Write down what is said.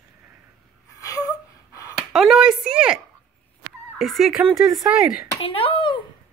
Oh no, I see it. I see it coming through the side. I know.